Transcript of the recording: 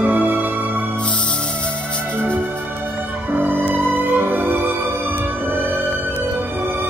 (no speech)